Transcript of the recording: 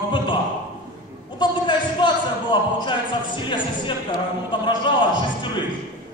Как бы да. Вот там такая ситуация была, получается, в селе соседка, ну там рожала шестерых.